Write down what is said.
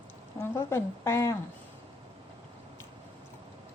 มันก็เป็นแป้ง